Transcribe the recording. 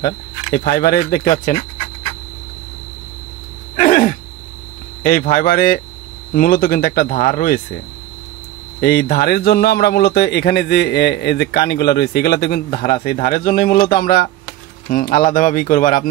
এই ফাইবারে দেখতে পাচ্ছেন, এই ফাইবারে মূলত কিন্তু একটা ধার রয়েছে। এই ধারের জন্য আমরা মূলত এখানে যে এই যে কানিগুলো রয়েছে এগুলাতে কিন্তু ধার আছে, এই ধারের জন্যই মূলত আমরা আলাদাভাবেই করবো। আর আপনি